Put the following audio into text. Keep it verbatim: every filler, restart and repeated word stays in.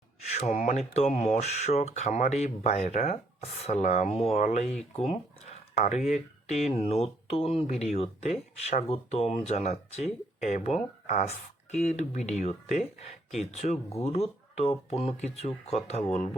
সম্মানিত মৎস্য খামারি ভাইরা, আসসালামু আলাইকুম। আরও একটি নতুন ভিডিওতে স্বাগতম জানাচ্ছি এবং আজকের ভিডিওতে কিছু গুরুত্বপূর্ণ কিছু কথা বলবো।